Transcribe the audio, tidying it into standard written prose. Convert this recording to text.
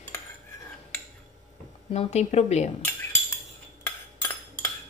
Não tem problema.